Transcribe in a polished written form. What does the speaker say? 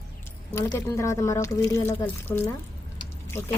మొలకెత్తిన తర్వాత మరొక వీడియోలో కలుసుకుందాం. ఓకే.